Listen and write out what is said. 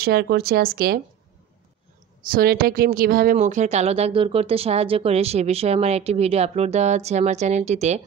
Share করছি আজকে। সোনেটা cream কিভাবে মুখের কালো দাগ দূর করতে সাহায্য করে সে বিষয়ে আমার একটি ভিডিও আপলোড দেওয়া আছে আমার চ্যানেলটিতে।